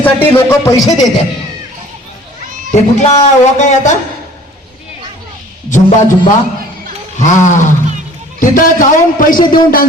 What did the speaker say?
साठी लोक पैसे देतात. ते कुठला वॉक आहे आता? Zumba, Zumba. हा, तिथं जाऊन पैसे देऊन डान्स.